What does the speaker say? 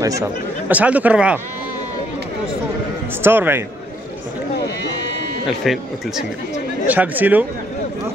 الله يسلمك. شحال دوك الربعه؟ 46. 2300. شحال قلتي له؟